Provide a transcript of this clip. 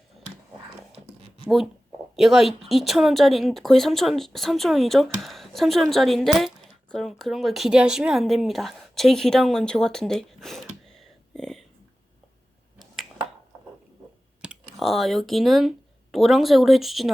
뭐 얘가 2,000원짜리, 거의 3,000원이죠? 3,000원짜리인데 그런 걸 기대하시면 안 됩니다. 제일 기대한 건 저 같은데. 네. 아, 여기는 노란색으로 해주진.